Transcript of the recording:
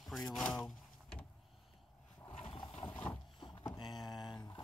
Pretty low. And